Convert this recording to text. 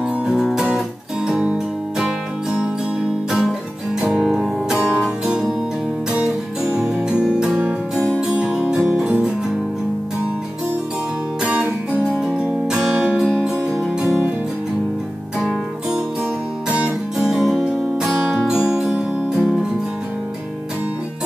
(no speech)